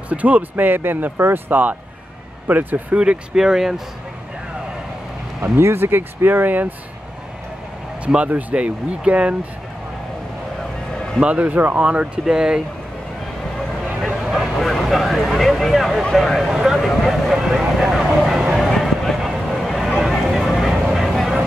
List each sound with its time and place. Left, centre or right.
0.1 s speech: right
3.0 s speech: centre
5.4 s speech: right
8.0 s speech: right
11.1 s speech: right
14.0 s vehicle: centre
16.0 s speech: centre
16.4 s speech: centre
17.1 s vehicle: centre
18.7 s a sound: centre
20.9 s vehicle: centre